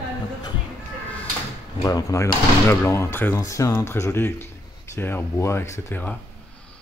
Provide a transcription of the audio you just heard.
Voilà, donc on arrive dans un immeuble très ancien, hein, très joli, avec pierre, bois, etc.